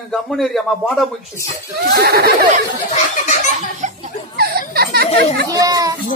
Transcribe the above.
கம்முன்னு ஏரியாமா போண்டா முக்கிய.